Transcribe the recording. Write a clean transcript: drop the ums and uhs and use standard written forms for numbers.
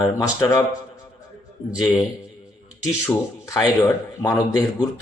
Master of যে tissue thyroid মানবদেহের গুরুত্ব।